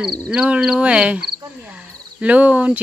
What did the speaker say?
Lu lu lu.